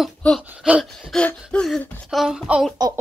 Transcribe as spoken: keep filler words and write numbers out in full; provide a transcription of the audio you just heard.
Oh, oh, oh, oh.